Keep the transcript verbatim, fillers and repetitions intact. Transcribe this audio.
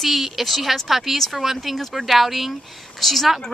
See if she has puppies for one thing, because we're doubting, because she's not